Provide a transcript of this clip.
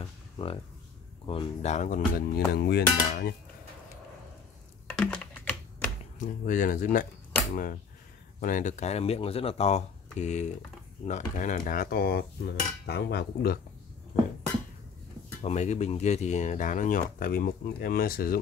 Đấy. Còn đá còn gần như là nguyên đá nhé. Bây giờ là rất lạnh, mà con này được cái là miệng nó rất là to, thì loại cái là đá to táng vào cũng được. Đấy. Còn mấy cái bình kia thì đá nó nhỏ, tại vì mục em sử dụng.